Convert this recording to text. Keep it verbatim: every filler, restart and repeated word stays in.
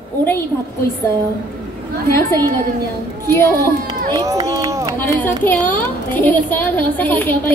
오레이 받고 있어요. 대학생이거든요. 귀여워. 에이프리. 바로 시작해요. 네. 준비됐어요? 제가 시작할게요. 빨리.